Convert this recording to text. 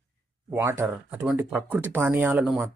Water, అటువంటి ప్రకృతి పానీయాలను.